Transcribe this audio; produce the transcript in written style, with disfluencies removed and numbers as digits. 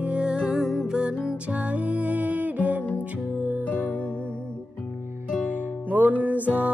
Vẫn cháy đêm trường một gió.